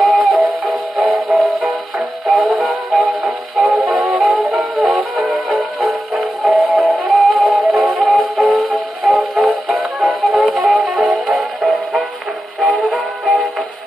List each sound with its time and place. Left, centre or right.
0.0 s music: centre
3.7 s music: right
4.0 s music: centre
4.4 s music: right
4.7 s music: centre